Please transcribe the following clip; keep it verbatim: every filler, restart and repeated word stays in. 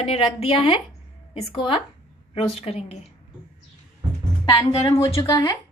मैंने रख दिया है, इसको आप रोस्ट करेंगे। पैन गरम हो चुका है।